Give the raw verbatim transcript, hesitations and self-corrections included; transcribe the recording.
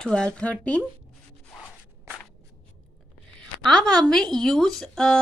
Twelve thirteen. अब हमें use.